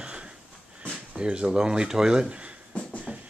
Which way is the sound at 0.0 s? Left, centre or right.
Right.